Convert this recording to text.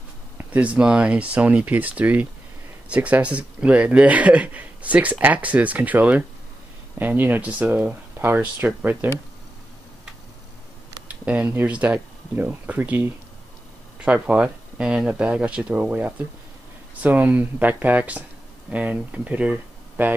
This is my Sony PS3 six axis controller, and you know, just a power strip right there. And here's that, you know, creaky tripod and a bag I should throw away after. Some backpacks and computer bag.